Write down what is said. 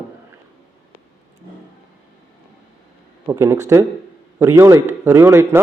Okay, next rhyolite. ரியோலைட்னா